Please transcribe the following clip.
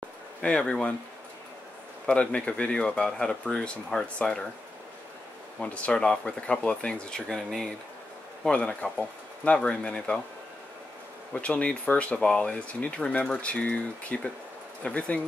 Hey everyone, thought I'd make a video about how to brew some hard cider. I wanted to start off with a couple of things that you're going to need. More than a couple, not very many though. What you'll need first of all is you need to remember to keep everything.